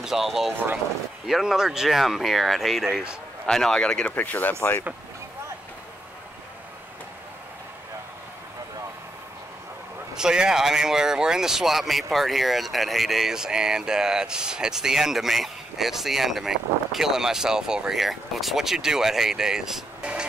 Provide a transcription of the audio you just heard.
All over them. Yet another gem here at Heydays. I know, I gotta get a picture of that pipe. So yeah, I mean, we're in the swap meet part here at Heydays, and it's the end of me. It's the end of me. Killing myself over here. It's what you do at Heydays.